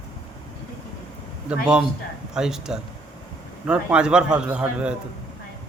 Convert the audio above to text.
এটা কি? এটা bomb, 5 star. পাঁচবার ফাটবে হয়তো।